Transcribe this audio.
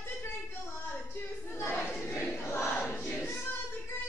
To drink a lot of juice. Who liked to drink a lot of juice. There was a great